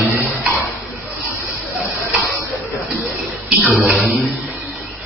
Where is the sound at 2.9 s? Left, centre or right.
Centre.